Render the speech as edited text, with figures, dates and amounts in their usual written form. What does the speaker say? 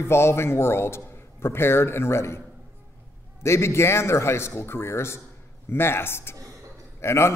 Evolving world, prepared and ready. They began their high school careers masked and